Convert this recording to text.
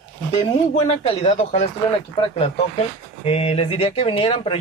De muy buena calidad, ojalá estuvieran aquí para que la toquen. Les diría que vinieran, pero